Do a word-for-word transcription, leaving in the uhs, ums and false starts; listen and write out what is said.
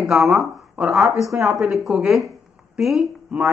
Gamma, और आप इसको यहाँ पे लिखोगे P।